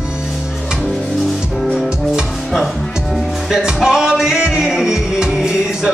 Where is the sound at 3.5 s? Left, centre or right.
Centre.